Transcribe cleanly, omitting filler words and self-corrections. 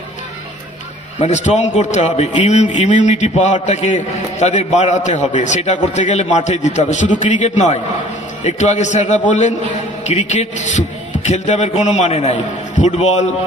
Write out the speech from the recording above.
মানে স্ট্রং করতে হবে, ইমিউনিটি পাওয়ারটাকে তাদের বাড়াতে হবে। সেটা করতে গেলে মাঠে দিতে হবে। শুধু ক্রিকেট নয়, একটু আগে স্যাররা বললেন ক্রিকেট খেলতে হবে কোনো মানে নাই, ফুটবল।